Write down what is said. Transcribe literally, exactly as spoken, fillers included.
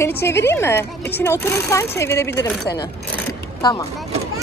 Seni çevireyim mi? İçine oturursan çevirebilirim seni. Tamam.